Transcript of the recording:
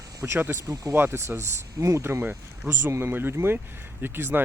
Почати спілкуватися з мудрими, розумними людьми, які знають.